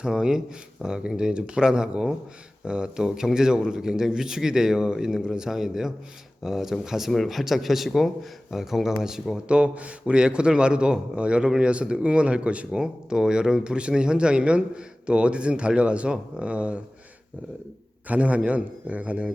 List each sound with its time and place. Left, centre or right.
0.0 s a man's voice: centre
9.5 s speech: right
18.1 s speech: right